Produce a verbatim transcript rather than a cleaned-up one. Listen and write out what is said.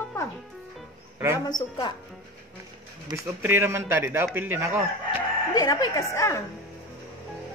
Pa. Ram? Yaman suka. Best of three raman tadi. Daw pilin ako. Hindi na pa'y kasang.